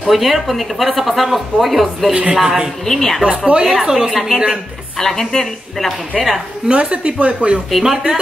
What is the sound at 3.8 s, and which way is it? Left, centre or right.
Speech, centre.